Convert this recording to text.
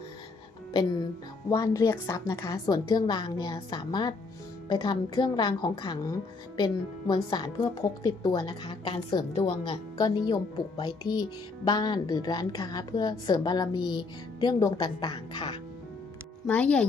เป็นว่านเรียกทรัพย์นะคะ ส่วนเครื่องรางเนี่ยสามารถไปทำเครื่องรางของขลังเป็นมวลสารเพื่อพกติดตัวนะคะ การเสริมดวงอ่ะก็นิยมปลูกไว้ที่บ้านหรือร้านค้าเพื่อเสริมบารมีเรื่องดวงต่างๆค่ะ ไม้ให